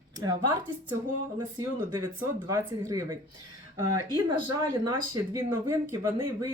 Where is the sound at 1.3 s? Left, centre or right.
Centre.